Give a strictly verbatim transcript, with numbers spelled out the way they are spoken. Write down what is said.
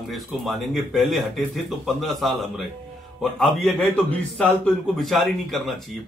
कांग्रेस को मानेंगे। पहले हटे थे तो पंद्रह साल हम रहे और अब ये गए तो बीस साल, तो इनको विचार ही नहीं करना चाहिए।